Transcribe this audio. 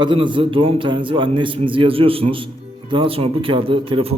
Adınızı, doğum tarihinizi ve anne isminizi yazıyorsunuz. Daha sonra bu kağıdı telefon